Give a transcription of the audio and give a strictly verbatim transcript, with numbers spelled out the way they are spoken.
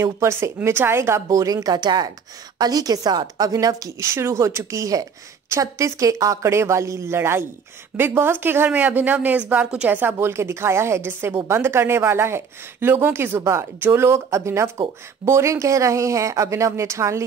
ऊपर से मिटाएगा बोरिंग का टैग। अली के साथ अभिनव की शुरू हो चुकी है छत्तीस के आंकड़े वाली लड़ाई। बिग बॉस के घर में अभिनव ने इस बार कुछ ऐसा बोल के दिखाया है जिससे वो बंद करने वाला है लोगों की जुबान। जो लोग अभिनव को बोरिंग कह रहे हैं, अभिनव ने ठान ली।